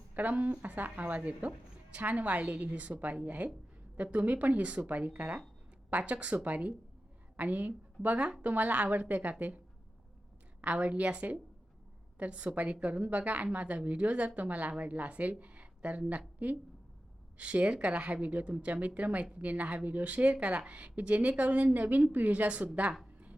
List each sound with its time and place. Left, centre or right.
0.1 s a woman's voice: right
10.6 s a woman's voice: right